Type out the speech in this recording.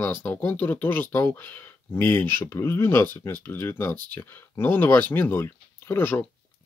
Резонансного контура тоже стал меньше, плюс 12 вместо плюс 19, но на 8 0. Хорошо.